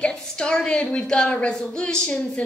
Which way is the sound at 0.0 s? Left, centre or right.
Centre.